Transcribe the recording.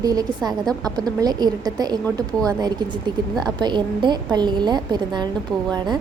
വീഡിയോയിലേക്ക് സ്വാഗതം. അപ്പം നമ്മൾ ഇരുട്ടത്ത് എങ്ങോട്ട് പോകാമെന്നായിരിക്കും ചിന്തിക്കുന്നത്. അപ്പോൾ എന്റെ പള്ളിയിൽ പെരുന്നാളിന് പോവുകയാണ്.